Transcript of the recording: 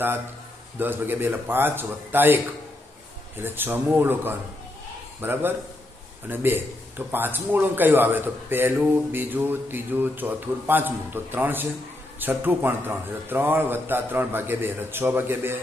7, 10 ભાગ્યા 2 એટલે 5 વત્તા 1 એટલે છમું અવલોકન, બરાબર? અને 2. તો પાંચમું અવલોકન કયું આવે? તો પહેલું, બીજું, ત્રીજું, ચોથું, પાંચમું, તો 3 છે. છઠ્ઠું પણ 3, એટલે 3 વત્તા 3 ભાગ્યા 2 એટલે 6 ભાગ્યા 2.